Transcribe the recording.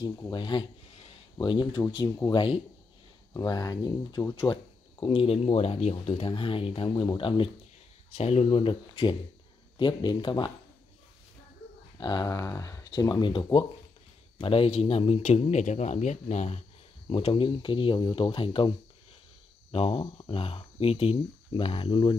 Chim cu gáy hay. Với những chú chim cu gáy và những chú chuột cũng như đến mùa đà điểu từ tháng 2 đến tháng 11 âm lịch sẽ luôn luôn được chuyển tiếp đến các bạn trên mọi miền Tổ quốc. Và đây chính là minh chứng để cho các bạn biết là một trong những cái điều yếu tố thành công đó là uy tín và luôn luôn.